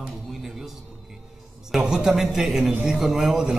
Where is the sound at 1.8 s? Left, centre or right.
Centre.